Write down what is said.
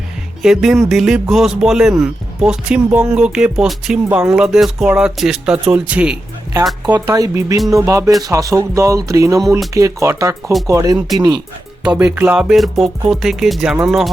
এদিন দিলীপ ঘোষ বলেন, পশ্চিমবঙ্গকে পশ্চিম বাংলাদেশ করার চেষ্টা চলছে। এক কথায় বিভিন্নভাবে শাসক দল তৃণমূলকে কটাক্ষ করেন তিনি। তবে ক্লাবের পক্ষ থেকে জানানো।